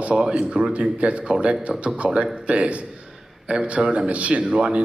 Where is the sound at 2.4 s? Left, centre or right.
Right.